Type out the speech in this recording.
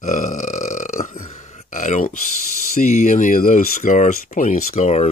I don't see any of those scars. Plenty of scars.